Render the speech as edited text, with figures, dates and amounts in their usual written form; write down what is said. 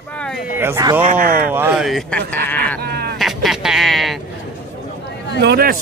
Let's go, vai. Non è.